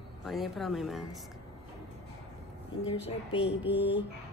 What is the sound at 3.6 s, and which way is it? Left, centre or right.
Speech, centre.